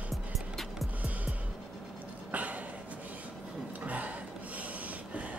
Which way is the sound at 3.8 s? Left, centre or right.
Right.